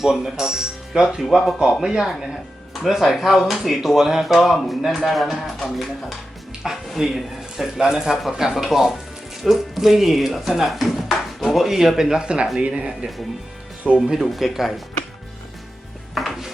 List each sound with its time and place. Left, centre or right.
0.0 s speech: centre
13.8 s speech: centre
14.2 s speech: centre
16.1 s music: centre